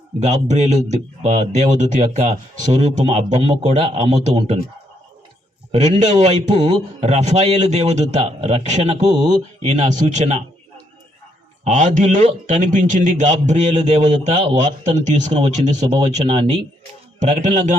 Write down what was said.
గాబ్రియేలు దేవదూత యొక్క స్వరూపం, ఆ బొమ్మ కూడా అమ్ముతూ ఉంటుంది. రెండవ వైపు రఫాయేలు దేవదూత, రక్షణకు ఈయన సూచన. ఆదిలో కనిపించింది గాబ్రియేలు దేవదూత, వార్తను తీసుకుని వచ్చింది శుభవచనాన్ని. ప్రకటనల.